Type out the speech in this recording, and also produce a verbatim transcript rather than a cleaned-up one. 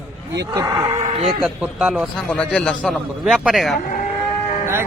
एकत्र. एखतपूर, तालुका सांगोला, जिल्हा सोलापूर. व्यापार आहे का आपण? नाही.